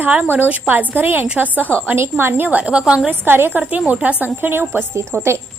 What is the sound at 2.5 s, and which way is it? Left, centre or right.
Speech, right.